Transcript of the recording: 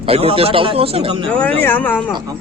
Hydro test આવતો હશે ને? હું તમને આમાં.